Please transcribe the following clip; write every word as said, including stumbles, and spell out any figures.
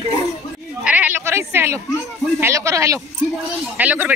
अरे हेलो करो इससे, हेलो हेलो करो, हेलो हेलो करो।